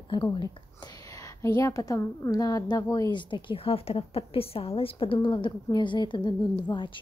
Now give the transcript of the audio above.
ролик. Я потом на одного из таких авторов подписалась, подумала, вдруг мне за это дадут 2.